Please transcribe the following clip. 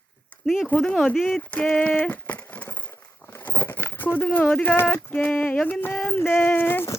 능이 고등어 어디 있게? 고등어 어디 갈게? 여기 있는데.